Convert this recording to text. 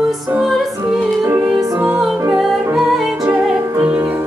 Sul spiri, sol per me gentil.